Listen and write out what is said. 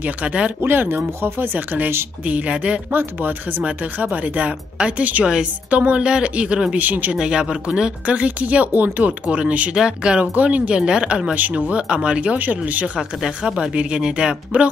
Qadar ularni muhofaza qilish, deyiladi matbuot xizmati xabarida. Aytish joiz, tomonlar 25 noyabr kuni 42 ga 14 ko'rinishida garovga olinganlar almashinuvi amalga oshirilishi haqida xabar bergan edi. Biroq.